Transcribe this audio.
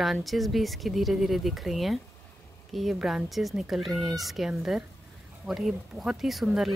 Branches भी इसकी धीरे धीरे दिख रही हैं कि ये ब्रांचेस निकल रही हैं इसके अंदर, और ये बहुत ही सुंदर।